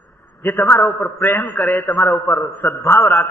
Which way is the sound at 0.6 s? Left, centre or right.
Left.